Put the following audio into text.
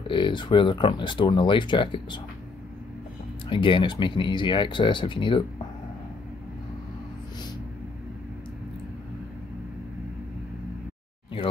Is where they're currently storing the life jackets. Again, it's making it easy access if you need it. You got a